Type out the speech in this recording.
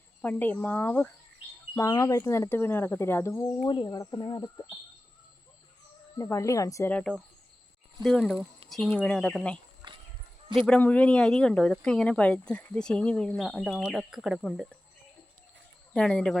പണ്ടേ മാങ്ങ പഴുത്ത് നിലത്ത് വീണ് കിടക്കത്തില്ല, അതുപോലെയാണ് കിടക്കുന്നത് നിലത്ത്. പിന്നെ വള്ളി കാണിച്ചു തരാം കേട്ടോ. ഇത് കണ്ടോ ചീഞ്ഞ് വീണ് കിടക്കുന്നേ. ഇതിവിടെ മുഴുവൻ ഈ അരി കണ്ടോ, ഇതൊക്കെ ഇങ്ങനെ പഴുത്ത് ഇത് ചീഞ്ഞ് വീഴുന്ന കണ്ടോ, അങ്ങോട്ടൊക്കെ കിടപ്പുണ്ട്. ഇതാണ് ഇതിന്റെ.